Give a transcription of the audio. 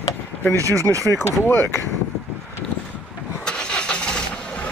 And he's using this vehicle for work.